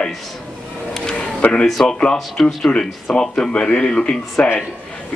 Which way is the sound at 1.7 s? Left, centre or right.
Centre.